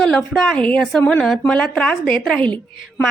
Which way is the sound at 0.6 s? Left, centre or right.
Centre.